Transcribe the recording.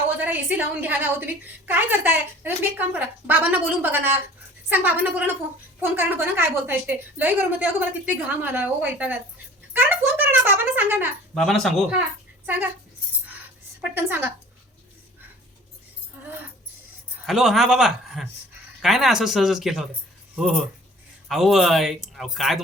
अहो, जरा एसी लावून घ्या ना. अहो, तुम्ही काय करताय? तुम्ही एक काम करा, बाबांना बोलून बघा ना. सांग बाबांना, बोला ना, फोन फोन करा ना, बघा काय बोलतायत ते. लय गरम होते अगं मला, किती घाम आला. हो, वैतागात. करा ना फोन, करा ना, बाबांना सांगा ना. बाबांना सांगू? हा, सांगा, पटकन सांगा. हॅलो, हा बाबा, काय नाही, असं सहजच केलं होतं. हो, अहो काय.